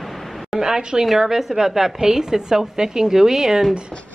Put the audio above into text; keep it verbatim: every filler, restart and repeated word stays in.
I'm actually nervous about that paste. It's so thick and gooey, and